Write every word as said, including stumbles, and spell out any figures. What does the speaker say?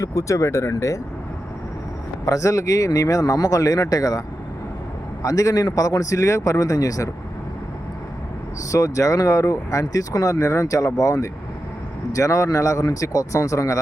కూర్చోబెట్టారంటే ప్రజలకి నీ మీద నమ్మకం లేనట్టే కదా. అందుకే నేను పదకొండు సీట్లుగా పరిమితం చేశారు. సో జగన్ గారు ఆయన తీసుకున్న నిర్ణయం చాలా బాగుంది. జనవరి నెలాఖరు నుంచి కొత్త సంవత్సరం కదా.